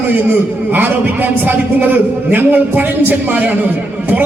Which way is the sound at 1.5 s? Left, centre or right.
Right.